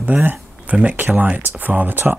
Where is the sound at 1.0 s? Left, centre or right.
Right.